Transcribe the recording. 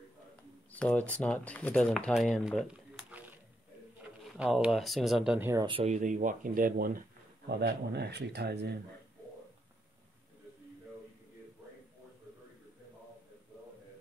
So it doesn't tie in, but I'll, as soon as I'm done here, I'll show you the Walking Dead one, how that one actually ties in.